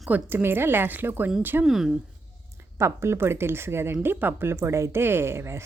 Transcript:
కొత్తిమీర, లాస్ట్లో కొంచెం పప్పుల పొడి తెలుసు కదండి, పప్పుల పొడి అయితే వేస్తాను.